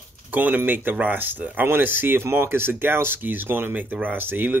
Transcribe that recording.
going to make the roster. I want to see if Marcus Zegarowski is going to make the roster. He